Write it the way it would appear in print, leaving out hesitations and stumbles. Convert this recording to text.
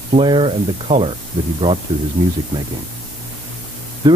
Flair and the color that he brought to his music making. There